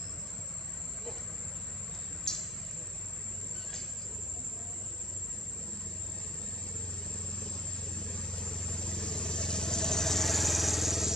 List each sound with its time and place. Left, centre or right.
2.3 s vehicle: centre
7.1 s vehicle: left; by 11.1 s centre